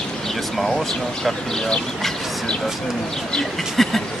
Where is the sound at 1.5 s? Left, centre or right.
Centre.